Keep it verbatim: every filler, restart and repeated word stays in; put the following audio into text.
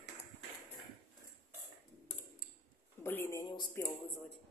Блин, я не успел вызвать.